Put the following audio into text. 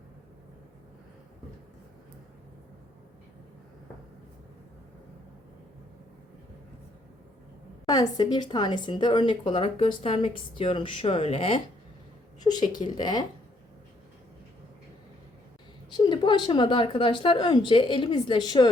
Ben size bir tanesini de örnek olarak göstermek istiyorum. Şöyle, şu şekilde. Şimdi bu aşamada arkadaşlar önce elimizle şöyle.